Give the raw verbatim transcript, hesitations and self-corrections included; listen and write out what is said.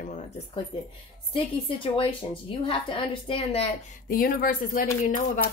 I just clicked it. Sticky situations. You have to understand that the universe is letting you know about